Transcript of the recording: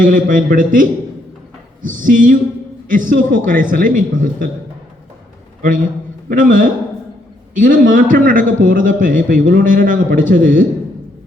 பயன்படுத்தி CuSO4 கரைசலை மின்பகுத்தல். இப்போ நம்ம இங்கே மாற்றம் நடக்க போகிறதப்ப இப்போ இவ்வளோ நேரம் நாங்கள் படித்தது.